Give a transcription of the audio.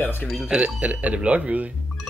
Der skal vi Er det vlog, vi er ude i?